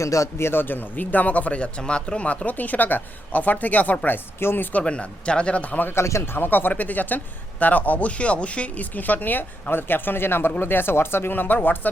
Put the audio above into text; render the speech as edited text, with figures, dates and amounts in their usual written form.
দিয়ে দেওয়ার জন্য। বিগ ধামাকা অফারে যাচ্ছে মাত্র মাত্র 300 টাকা। অফার থেকে অফার প্রাইস, কেউ মিস করবেন না। যারা যারা ধামাকা কালেকশন ধামাকা অফারে পেতে যাচ্ছেন, তারা অবশ্যই অবশ্যই স্ক্রিনশট নিয়ে আমাদের ক্যাপশনে যে নাম্বারগুলো দেওয়া আছে, হোয়াটসঅ্যাপ নাম্বার, হোয়াটসঅ্যাপ।